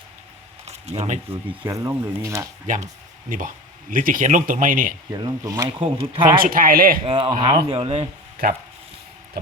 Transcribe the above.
ย้ำตัวที่เขียนลงเดี๋ยวนี้ละ ย้ำนี่บอกหรือจะเขียนลงตัวไม่นี่ เขียนลงตัวไม้โค้งสุดท้าย โค้งสุดท้ายเลย เออเอาหางเดียวเลย ครับ